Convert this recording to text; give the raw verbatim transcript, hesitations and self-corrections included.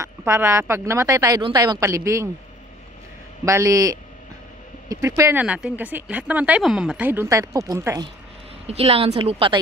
Para pag namatay tayo, doon tayo magpalibing. Bali, i-prepare na natin kasi lahat naman tayo mamamatay, doon tayo pupunta eh. Kailangan sa lupa tayo.